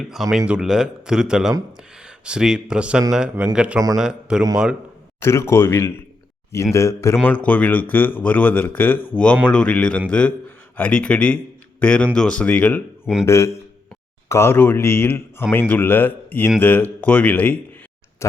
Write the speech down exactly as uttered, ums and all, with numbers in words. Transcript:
அமைந்துள்ள திருத்தலம் ஸ்ரீ பிரசன்ன வெங்கட்ரமண பெருமாள் திருக்கோவில். இந்த பெருமாள் கோவிலுக்கு வருவதற்கு ஓமலூரிலிருந்து அடிக்கடி பேருந்து வசதிகள் உண்டு. காருவள்ளியில் அமைந்துள்ள இந்த கோவிலை.